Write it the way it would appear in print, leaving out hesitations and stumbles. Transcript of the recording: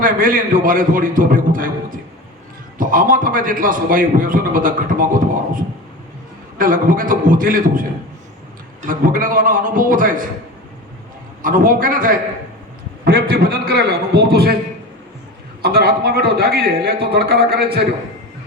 મેલીને જો બારે થોડી તો ભેગું થાય એવું નથી. તો આમાં તમે જેટલા સ્વભાવી ભાઈઓ છો ને બધા ઘટમાં ગોતવાનો છો. એટલે લગભગ એ તો ગોતી લીધું છે. લગભગને તો આનો અનુભવો થાય છે. અનુભવ કેને થાય? પ્રેમથી ભજન કરે એટલે અનુભવ તો છે જ. અંદર આત્મા બેઠો જાગી જાય એટલે તો તડકારા કરે જ છે.